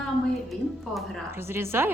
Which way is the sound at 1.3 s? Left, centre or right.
Right.